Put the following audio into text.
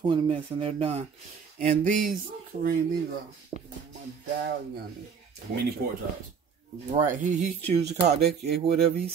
20 minutes and they're done. And these, Kareem, these are medallion. Mini pork chops. Right. He chooses to call that whatever he